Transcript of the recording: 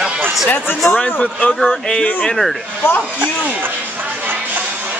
That's another. It rhymes with Ooger A Ennard. Fuck you.